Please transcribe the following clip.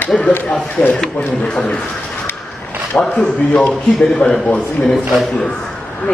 Let me just ask two questions, Your Excellency. What should be your key deliverables in the next 5 years?